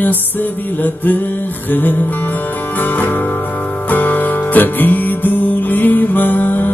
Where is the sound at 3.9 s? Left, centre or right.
Left.